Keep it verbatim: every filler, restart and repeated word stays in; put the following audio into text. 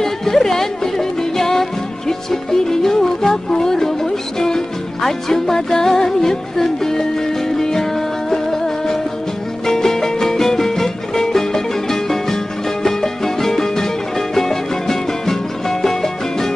Öldüren dünya. Küçük bir yuva kurmuştun, acımadan yıktın dünya.